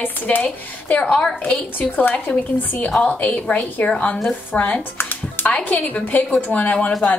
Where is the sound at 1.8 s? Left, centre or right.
Left.